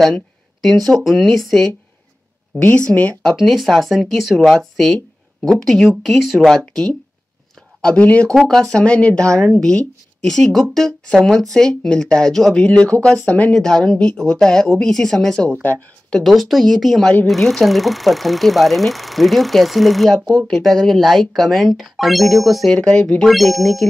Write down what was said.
सन 319 से 20 में अपने शासन की शुरुआत से गुप्त युग की शुरुआत की। अभिलेखों का समय निर्धारण भी इसी गुप्त संवत से मिलता है। जो अभिलेखों का समय निर्धारण भी होता है वो भी इसी समय से होता है। तो दोस्तों ये थी हमारी वीडियो चंद्रगुप्त प्रथम के बारे में। वीडियो कैसी लगी आपको कृपया करके like, comment and video को शेयर करें। वीडियो देखने के